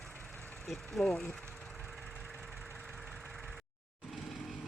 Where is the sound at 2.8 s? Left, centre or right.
Centre.